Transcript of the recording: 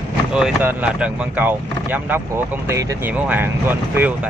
Tôi tên là Trần Văn Cầu, giám đốc của công ty trách nhiệm hữu hạn Goldfield tại.